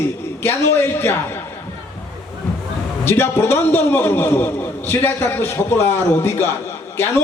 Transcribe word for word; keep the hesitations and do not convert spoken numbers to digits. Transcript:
কেন এইটা যেটা প্রধান ধর্মগ্রন্থ সেটাই থাকবে সকলার অধিকার কেন?